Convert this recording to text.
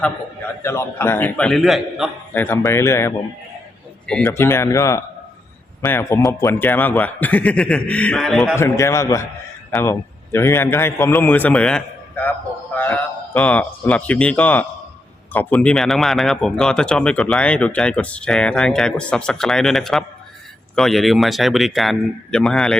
ครับผมเดี๋ยวจะลองทำคลิปไปเรื่อยๆเนาะ ได้ทำไปเรื่อยๆครับผม ผมกับพี่แมนก็ ไม่อะผมมาป่วนแกมากกว่า มาเลยครับ ผมมาป่วนแกมากกว่า ครับผมเดี๋ยวพี่แมนก็ให้ความร่วมมือเสมอฮะ ครับผมครับ ก็สำหรับคลิปนี้ก็ ขอบคุณพี่แมนมากๆนะครับผมก็ถ้าชอบไม่กดไลค์ถูกใจกดแชร์ถ้าถูกใจกด Subscribe ด้วยนะครับ ก็อย่าลืมมาใช้บริการยามาฮ่า